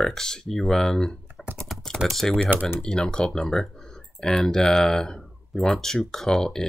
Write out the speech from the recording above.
Works. You let's say we have an enum called number, and we want to call